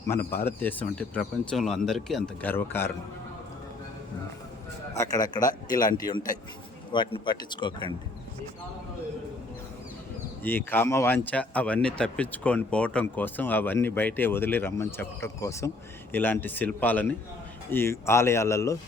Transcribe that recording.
మన భారతదేశం అంటే ప్రపంచంలో అందరికీ అంత గర్వకారణం. అక్కడక్కడ ఇలాంటివి ఉంటాయి, వాటిని పట్టించుకోకండి. ఈ కామవాంఛ అవన్నీ తప్పించుకొని పోవటం కోసం, అవన్నీ బయటే వదిలి రమ్మని చెప్పటం కోసం ఇలాంటి శిల్పాలని ఈ ఆలయాలలో.